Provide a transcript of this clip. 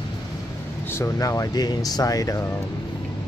So now I did inside.